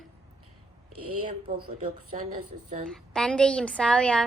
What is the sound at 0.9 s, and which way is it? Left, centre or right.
Speech, right.